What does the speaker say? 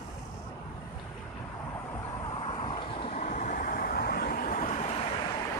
(no speech)